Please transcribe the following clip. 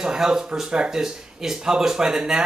Health Perspectives is published by the